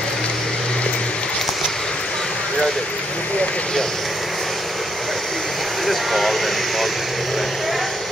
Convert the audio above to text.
Where are they? You just call them, call people.